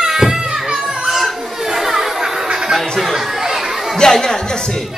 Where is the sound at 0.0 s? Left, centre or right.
Centre.